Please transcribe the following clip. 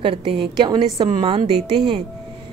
करते हैं? क्या उन्हें सम्मान देते हैं?